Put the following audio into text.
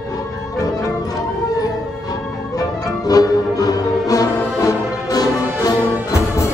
(no speech)